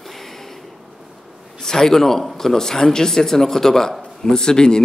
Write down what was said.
最後のこの30節の言葉、結びに。